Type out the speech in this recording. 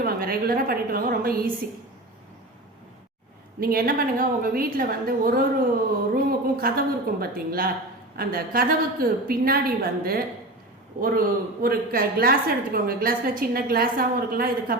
வாங்க, ரெகுலராக பண்ணிட்டு வாங்க, ரொம்ப ஈஸி. நீங்கள் என்ன பண்ணுங்கள், உங்கள் வீட்டில் வந்து ஒரு ஒரு ரூமுக்கும் கதவு இருக்கும் பார்த்தீங்களா? அந்த கதவுக்கு பின்னாடி வந்து ஒரு ஒரு கிளாஸ் எடுத்துக்கோங்க. கிளாஸில் சின்ன கிளாஸாகவும் இருக்கலாம், இது கப்.